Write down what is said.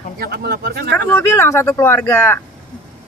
Yang kamu laporkan Kan gue bilang satu keluarga.